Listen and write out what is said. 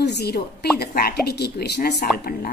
0. இப்போ இதை குவாட்ரடிக் ஈக்குவேஷனில் சால்வ் பண்ணலாம்.